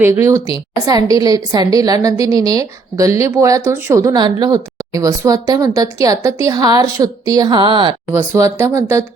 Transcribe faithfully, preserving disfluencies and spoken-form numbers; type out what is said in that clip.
वेगळी होती. सँडीला सँडीला नंदिनीने गल्ली बोळातून शोधून आणलं होतं. आणि वसू आत्या म्हणतात की आता ती हार शोधती हार. वसू आत्या म्हणतात.